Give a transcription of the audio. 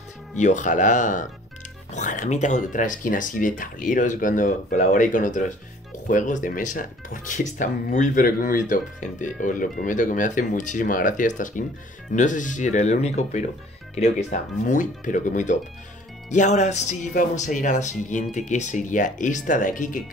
Y ojalá, ojalá meta otra skin así de tableros cuando colabore con otros juegos de mesa, porque está muy pero que muy top, gente. Os lo prometo que me hace muchísima gracia esta skin. No sé si será el único, pero creo que está muy pero que muy top. Y ahora sí vamos a ir a la siguiente, que sería esta de aquí, que